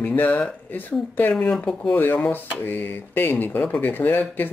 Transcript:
Geminada es un término un poco, digamos, técnico, ¿no? Porque en general, ¿qué